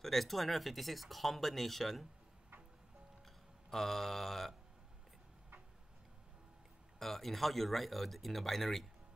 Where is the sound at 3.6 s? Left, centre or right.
Centre.